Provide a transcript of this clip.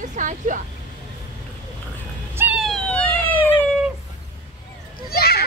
Statue.